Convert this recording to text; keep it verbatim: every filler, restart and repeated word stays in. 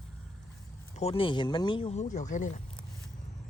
โพสต์นี่เห็นมันมีอยู่หูเดียวแค่นี้แหละ